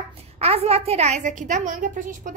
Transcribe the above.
as laterais aqui da manga pra gente poder